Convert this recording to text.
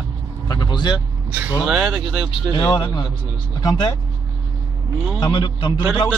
Takhle pozdě? No ne, takže tady občas Jo, takhle. A kam teď? No, tam to tady.